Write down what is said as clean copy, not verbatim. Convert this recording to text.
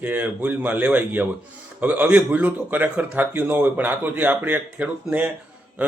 કે ભૂલમાં લેવાઈ ગયા હોય. હવે આવી ભૂલું તો ખરેખર થતી ન હોય, પણ આ તો જે આપણે એક ખેડૂતને.